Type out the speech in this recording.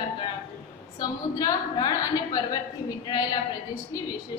ગણાવજો. સમુદ્ર, રણ અને પર્વતથી વીંટળાયેલા પ્રદેશની વિશેષતા.